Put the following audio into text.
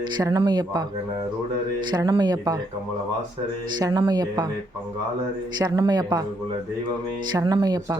சரணமையப்பா. வாகன ரூடரே. சரணமையப்பா. இதய கமலவாசரே. சரணமையப்பா. ஏழை பங்காளரே. சரணமையப்பா. எங்கள் குல தெய்வமே. சரணமையப்பா.